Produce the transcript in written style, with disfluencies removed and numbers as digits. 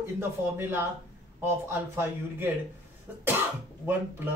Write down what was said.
In the formula of alpha you will get 1 plus.